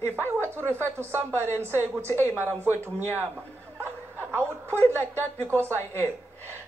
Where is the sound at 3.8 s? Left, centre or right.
Right.